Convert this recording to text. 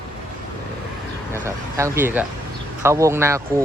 นะครับทางพี่ก็เขาวงนาคู